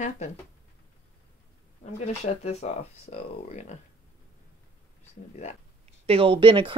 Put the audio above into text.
Happen. I'm going to shut this off, so we're just going to do that. Big old bin of